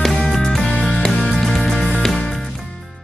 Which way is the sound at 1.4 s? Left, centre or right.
Centre.